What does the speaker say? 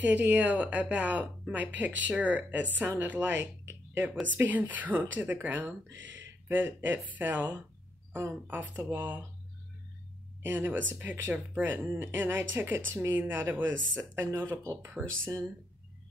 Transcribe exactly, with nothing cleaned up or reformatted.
Video about my picture, it sounded like it was being thrown to the ground, but it fell um, off the wall. And it was a picture of Britain, and I took it to mean that it was a notable person.